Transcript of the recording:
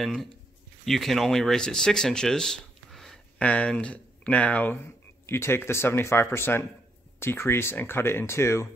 And you can only raise it 6 inches, and now you take the 75% decrease and cut it in two.